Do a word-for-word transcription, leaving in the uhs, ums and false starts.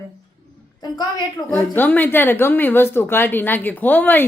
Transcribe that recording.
તને કહું એટલું કરજે. ગમે ત્યારે ગમે એ વસ્તુ કાઢી નાખી, ખોવાઈ.